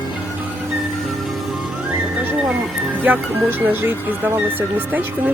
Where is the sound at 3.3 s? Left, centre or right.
Right.